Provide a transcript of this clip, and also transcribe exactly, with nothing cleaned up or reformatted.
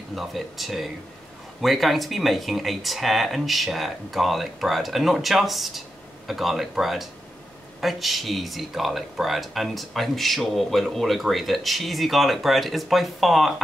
Love it too. We're going to be making a tear and share garlic bread, and not just a garlic bread, a cheesy garlic bread. And I'm sure we'll all agree that cheesy garlic bread is by far